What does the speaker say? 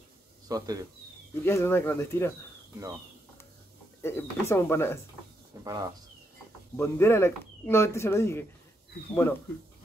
Soda Stereo. ¿Irías a una clandestina? No. ¿Pizza o empanadas? Empanadas. Bondera la. No, este ya lo dije. Bueno.